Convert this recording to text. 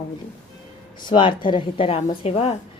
माऊली. स्वार्थरहित रामसेवा.